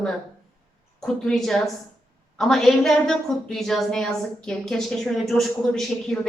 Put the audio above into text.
Kutlayacağız. Ama evlerde kutlayacağız ne yazık ki. Keşke şöyle coşkulu bir şekilde.